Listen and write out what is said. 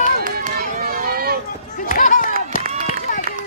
Good job. Good job.